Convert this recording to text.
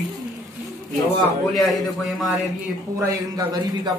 दवा गोलियां, ये देखो MRF, ये पूरा ये इनका गरीबी का।